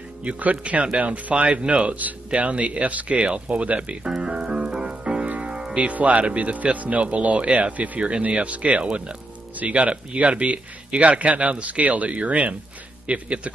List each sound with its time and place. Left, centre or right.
0.2 s speech: right
4.1 s music: right
5.8 s speech: right
8.0 s speech: right